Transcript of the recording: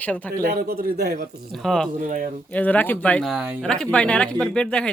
একসাথে থাকলে। আরো কত দেখাই পারতেছিস না, হ্যাঁ। কতজনে নাই আরো। এই যে রাকিব ভাই, রাকিব ভাই না, রাকিব ভাই বেড দেখাই।